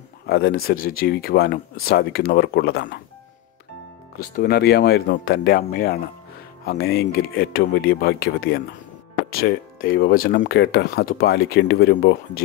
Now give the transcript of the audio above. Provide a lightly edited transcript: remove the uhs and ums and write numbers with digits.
അതനുസരിച്ച് ജീവിക്കുവാനും സാധിക്കുന്നവർക്കുള്ളതാണ്. ക്രിസ്തുവിനറിയാമായിരുന്നു തന്റെ അമ്മയാണ് അങ്ങനെയെങ്കിൽ ഏറ്റവും വലിയ ഭാഗ്യവതിയെന്ന്. പക്ഷേ ദൈവവചനം കേട്ട് അത് പാലിക്കേണ്ടി വരുമ്പോൾ.